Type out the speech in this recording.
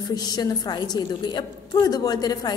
Fish ഒന്ന് fry ചെയ്ത് നോക്കുക. എപ്പോഴും ഇതുപോലത്തെ ഒരു ഫ്രൈ.